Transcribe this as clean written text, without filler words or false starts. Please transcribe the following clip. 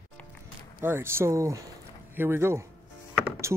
All right, so here we go. Two.